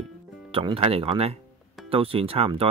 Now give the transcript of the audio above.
總體嚟講呢，都算差唔多。